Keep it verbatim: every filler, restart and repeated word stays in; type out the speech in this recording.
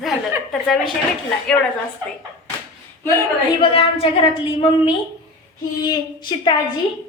झालं, त्याचा विषय मिटला, एवढाच असते. ही बघा आमच्या घरातली मम्मी, ही सीताजी.